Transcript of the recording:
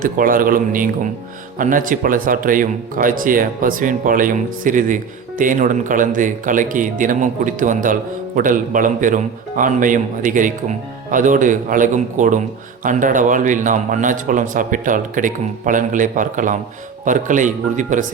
கோளாறுகளும் நீங்கும். அன்னாச்சி பழ சாற்றையும் காய்ச்சிய பசுவின் பாலையும் சிறிது தேனுடன் கலந்து கலக்கி தினமும் குடித்து வந்தால் உடல் பலம் பெறும், ஆண்மையும் அதிகரிக்கும். அதோடு அழகும் கூடும். அன்றாட வாழ்வில் நாம் அன்னாச்சி பழம் சாப்பிட்டால் கிடைக்கும் பலன்களை பார்க்கலாம். பற்களை உறுதி பெற.